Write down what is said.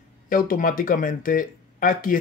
Y automáticamente aquí